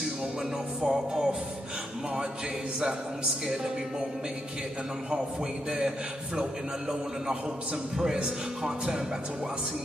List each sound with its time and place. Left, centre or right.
0.8 s a man's voice: centre
5.7 s a man's voice: centre
8.6 s a man's voice: centre